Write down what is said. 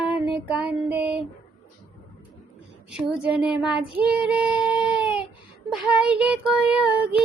কান্দে। সুজনে মাঝি রে ভাইরে কইও।